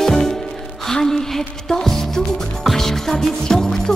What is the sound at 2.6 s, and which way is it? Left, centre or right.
Music, centre.